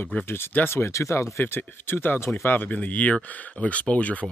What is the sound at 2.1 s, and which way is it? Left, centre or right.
Speech, left.